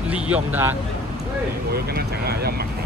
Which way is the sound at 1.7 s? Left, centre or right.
Right.